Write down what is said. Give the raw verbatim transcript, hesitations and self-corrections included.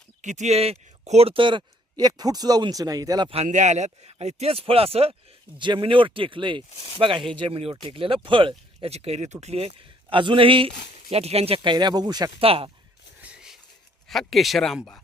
किती आहे, खोड तर एक फूटसुद्धा उंच नाही, त्याला फांद्या आल्यात आणि तेच फळ असं जमिनीवर टेकलंय. बघा, हे जमिनीवर टेकलेलं फळ, याची कैरी तुटली आहे. अजूनही या ठिकाणच्या कैऱ्या बघू शकता. हा केशर आंबा.